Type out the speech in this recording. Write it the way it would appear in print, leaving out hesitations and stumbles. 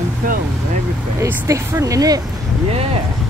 Films and everything. It's different, isn't it? Yeah.